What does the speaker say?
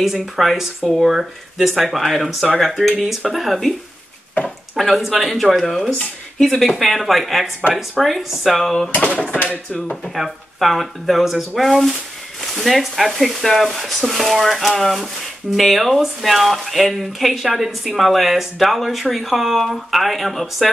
Amazing price for this type of item. So I got 3 of these for the hubby. I know he's going to enjoy those. He's a big fan of like Axe body spray, so I was excited to have found those as well. Next, I picked up some more nails. Now, in case y'all didn't see my last Dollar Tree haul, I am obsessed.